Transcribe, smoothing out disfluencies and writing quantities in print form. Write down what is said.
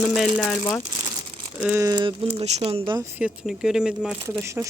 Hanımeller var. Bunu da şu anda fiyatını göremedim arkadaşlar.